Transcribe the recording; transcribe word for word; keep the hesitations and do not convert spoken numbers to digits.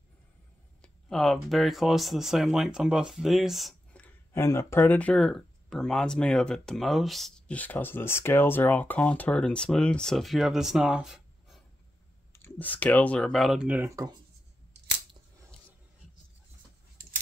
Uh, very close to the same length on both of these. And the Predator reminds me of it the most, just because the scales are all contoured and smooth. So if you have this knife, the scales are about identical.